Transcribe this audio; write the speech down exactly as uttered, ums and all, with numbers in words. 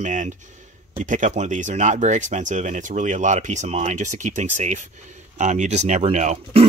You pick up one of these. They're not very expensive, and it's really a lot of peace of mind just to keep things safe. Um, you just never know.